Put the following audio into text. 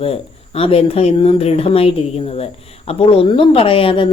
ആ ബന്ധം എന്നും ദൃഢമായിട്ടിരിക്കുന്നത്. അപ്പോൾ ഒന്നും പറയാതെ.